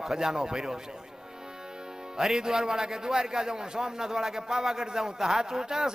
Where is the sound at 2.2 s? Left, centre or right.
Centre.